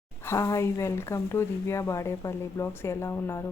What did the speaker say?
Hi, welcome to Divya Badepalli blogs. ఎలా ఉన్నారు?